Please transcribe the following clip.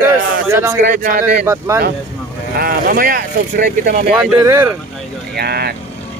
Subscribe natin. Batman. No? Mamaya, subscribe kita mamaya. Wanderer. Ayan.